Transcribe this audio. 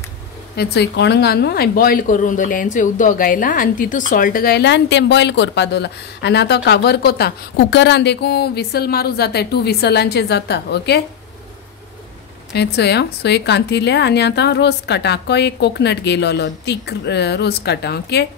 हें चोय कोणगा न्हू हांवें बॉयल करून दवरलें. हें चोय उदक घायलां आनी तितून सॉल्ट घायला आनी तें बॉयल करपा दवरलां. आनी आतां कवर कोता कुकरान देखून विसल मारू जाता, 2 विसलांचेर जाता. ओके, हें चोय हांव सो एक कांतिल्या आनी आतां रोस काडटा. आख्खो एक कोकोनट घेयलोलो तीक रोस काडटा. ओके.